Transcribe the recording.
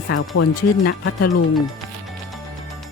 สาวพรชื่น ณ พัทลุง